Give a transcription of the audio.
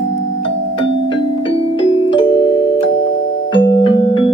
(no speech)